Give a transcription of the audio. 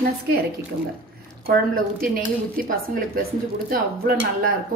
இறக்கிக்கோங்க. குழம்புல ஊற்றி நெய் ஊற்றி பசங்களுக்கு பிசைஞ்சு கொடுத்து அவ்வளோ நல்லாயிருக்கும்.